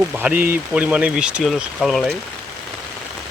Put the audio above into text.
খুব ভারী পরিমাণে বৃষ্টি হলো সকালবেলায়।